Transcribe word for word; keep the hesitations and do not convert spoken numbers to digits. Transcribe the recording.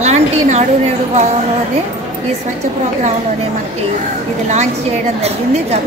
అలాంటి నాడు నేడు భాగంలోనే ఈ స్వచ్ఛ ప్రోగ్రాంలోనే మనకి ఇది లాంచ్ చేయడం జరిగింది. గత.